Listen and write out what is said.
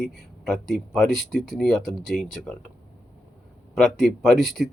ప్రతి పరిస్థితిని అతను జయించగలడు. ప్రతి పరిస్థితి.